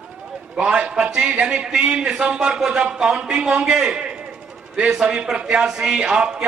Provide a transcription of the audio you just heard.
25 यानी 3 दिसंबर को जब काउंटिंग होंगे तो ये सभी प्रत्याशी आपके।